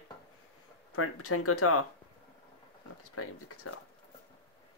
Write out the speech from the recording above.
Pretend guitar. Look, he's playing the guitar.